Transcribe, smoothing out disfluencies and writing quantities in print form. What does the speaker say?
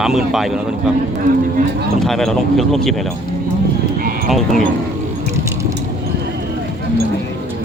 30,000ปลายไปแล้วตอนนี้ครับ ผมทายไปแล้วลงคลิปให้แล้ว เอาตรงนี้